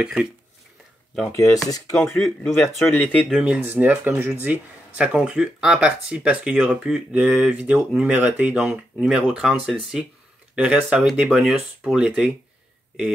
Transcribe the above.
Recrues. Donc, c'est ce qui conclut l'ouverture de l'été 2019. Comme je vous dis, ça conclut en partie parce qu'il n'y aura plus de vidéos numérotées, donc numéro 30 celle-ci. Le reste, ça va être des bonus pour l'été. Et